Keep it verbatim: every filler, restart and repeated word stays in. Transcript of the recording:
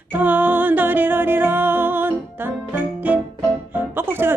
딴다리라리란 딴딴띵. 뻐꾹새가.